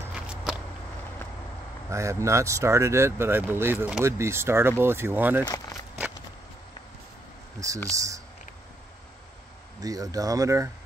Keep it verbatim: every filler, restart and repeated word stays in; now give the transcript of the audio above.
I have not started it, but I believe it would be startable if you wanted. This is the odometer.